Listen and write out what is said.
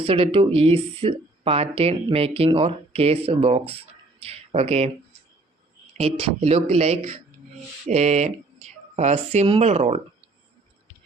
To ease pattern making or case box. Okay, it look like a simple roll.